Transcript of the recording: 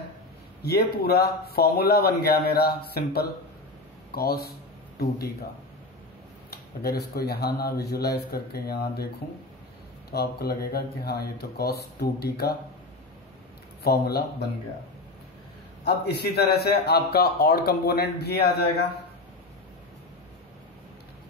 ये पूरा फॉर्मूला बन गया मेरा simple cos 2t का। अगर इसको यहाँ ना विजुअलाइज करके यहाँ देखूं तो आपको लगेगा कि हाँ ये तो cos 2t का फॉर्मूला बन गया। अब इसी तरह से आपका ऑड कंपोनेंट भी आ जाएगा।